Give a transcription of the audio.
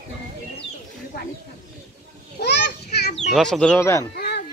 ধরা সব ধরে পাবেন?